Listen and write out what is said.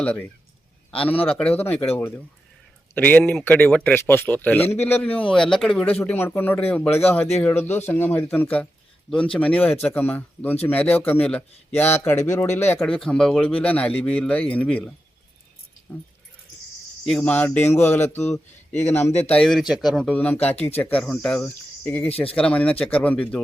ಅಲ್ಲ ರೀ. ಆ ನಮ್ಮನವ್ರು ಆ ಕಡೆ ಹೋದ್ರೆ ನಾವು ಈ ಕಡೆ ಹೋದೆವು. ಅಂದ್ರೆ ಏನು ನಿಮ್ಮ ಕಡೆ ಒಟ್ಟು ರೆಸ್ಪಾನ್ಸ್ ತೋರ್ತಾ ಇಲ್ಲ? ಏನು ಬಿ ಇಲ್ಲ ರೀ. ನೀವು ಎಲ್ಲ ಕಡೆ ವಿಡಿಯೋ ಶೂಟಿಂಗ್ ಮಾಡ್ಕೊಂಡು ನೋಡ್ರಿ. ಬೆಳಗಾವ್ ಹಾದಿ ಹೇಳೋದು ಸಂಗಮ ಹಾದಿ ತನಕ ದೋನ್ಶೆ ಮನಿವ ಹೆಚ್ಚಕಮ್ಮ, ದೋನ್ಶೆ ಮೇಲೆ ಯಾವ ಕಮ್ಮಿ ಇಲ್ಲ. ಯಾ ಕಡೆ ಭೀ ರೋಡ್ ಇಲ್ಲ, ಯಾ ಕಡೆ ಭೀ ಕಂಬಗಳು ಭೀ ಇಲ್ಲ, ನಾಲಿ ಭೀ ಇಲ್ಲ, ಏನು ಭೀ ಇಲ್ಲ. ಈಗ ಡೆಂಗು ಆಗ್ಲತ್ತು. ಈಗ ನಮ್ಮದೇ ತಾಯಿಯವ್ರಿಗೆ ಚಕ್ಕರ್ ಹೊಂಟದು, ನಮ್ಮ ಕಾಕಿಗೆ ಚಕ್ಕರ್ ಹೊಂಟದ. ಈಗ ಶಶಿಕಲಾ ಮನಿನ ಚಕ್ಕರ್ ಬಂದು ಬಿದ್ದು.